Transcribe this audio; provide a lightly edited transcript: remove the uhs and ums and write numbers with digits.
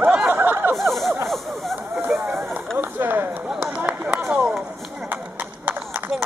Dobrze.